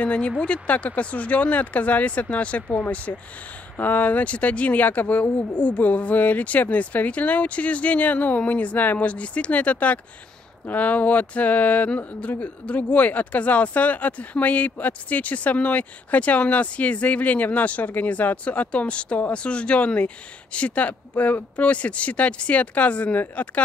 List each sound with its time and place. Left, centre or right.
0.0 s speech: left